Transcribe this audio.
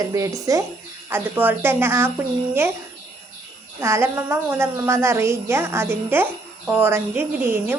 Beads. അതുപോലെ തന്നെ ആ കുഞ്ഞ് 4 mm 3 mm എന്നറിയില്ല, അതിന്റെ ഓറഞ്ച്, ഗ്രീന്.